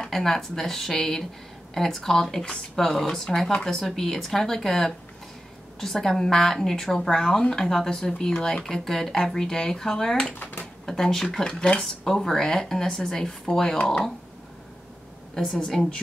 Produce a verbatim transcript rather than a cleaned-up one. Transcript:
And that's this shade, and it's called Exposed. And I thought this would be, it's kind of like a, just like a matte neutral brown. I thought this would be like a good everyday color, but then she put this over it, and this is a foil. This is in